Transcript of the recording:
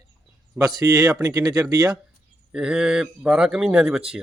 بسی ایہہ اپنی کنے چر دی آ؟ ایہہ 12 کو مہینیاں دی بچی آ۔